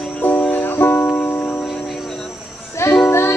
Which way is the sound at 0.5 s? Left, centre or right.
Left.